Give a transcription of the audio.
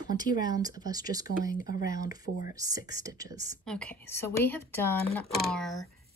20 rounds of us just going around for 6 stitches. Okay, so we have done our